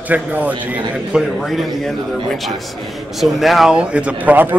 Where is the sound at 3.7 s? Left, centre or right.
Centre.